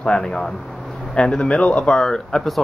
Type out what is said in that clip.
Planning on. And in the middle of our episode